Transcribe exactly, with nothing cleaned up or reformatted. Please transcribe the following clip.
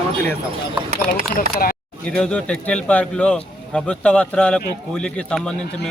తెలియజేస్తాం. ఈరోజు టెక్స్టైల్ పార్క్లో ప్రభుత్వ వస్త్రాలకు కూలీకి సంబంధించి మేము.